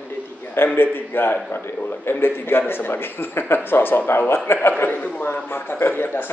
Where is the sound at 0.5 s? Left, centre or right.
Left.